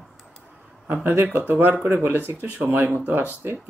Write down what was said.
আপনাদের কতবার করে বলেছি একটু সময় মতো আসতে।